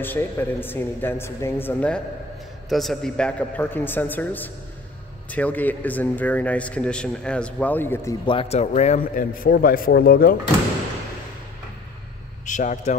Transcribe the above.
Shape. I didn't see any dents or dings on that. It does have the backup parking sensors. Tailgate is in very nice condition as well. You get the blacked out Ram and 4x4 logo. Shock down.